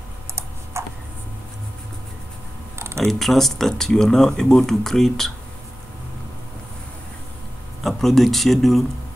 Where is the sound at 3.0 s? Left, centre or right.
Centre.